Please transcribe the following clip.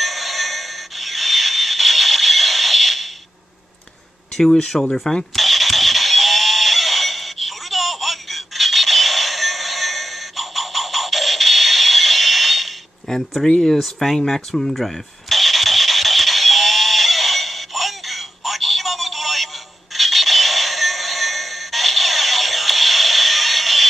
2 is Shoulder Fang. And 3 is Fang Maximum Drive.